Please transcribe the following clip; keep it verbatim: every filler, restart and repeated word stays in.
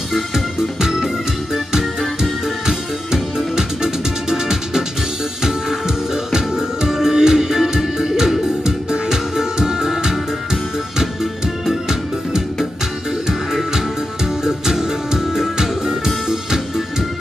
그날 밤 그 저녁.